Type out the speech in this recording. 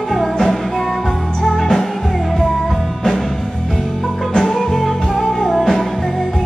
좋냐 멍청이들아. 벚꽃이 그렇게도 예쁘니.